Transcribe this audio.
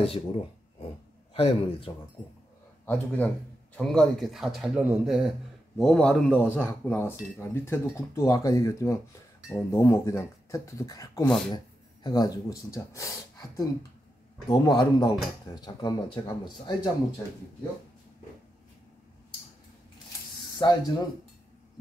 식으로 화해문이 들어갔고 아주 그냥 정갈 있게 다 잘 넣었는데 너무 아름다워서 갖고 나왔으니까 밑에도 굽도 아까 얘기했지만 너무 그냥 태투도 깔끔하게 해가지고 진짜 하여튼 너무 아름다운 것 같아요. 잠깐만 제가 한번 사이즈 한번 재드릴게요. 사이즈는